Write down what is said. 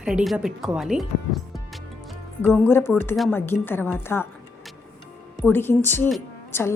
రెడీగా పెట్టుకోవాలి. గోంగూర పూర్తిగా మగ్గిన తర్వాత ఉడికించి.